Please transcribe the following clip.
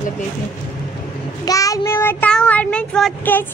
लग गई थी। गाइस मैं बताऊं और मैं बहुत कैसी।